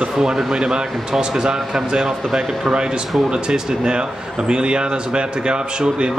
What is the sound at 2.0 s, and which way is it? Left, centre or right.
Speech, centre.